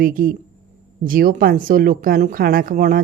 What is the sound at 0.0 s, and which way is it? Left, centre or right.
Speech, right.